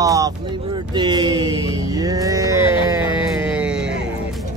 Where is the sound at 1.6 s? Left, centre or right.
Centre.